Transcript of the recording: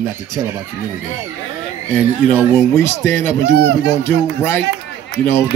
Not to tell about community. And, you know, when we stand up and do what we're going to do right, you know,